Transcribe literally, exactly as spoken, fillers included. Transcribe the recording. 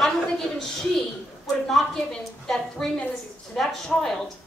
I don't think even she would have not given that three minutes to that child.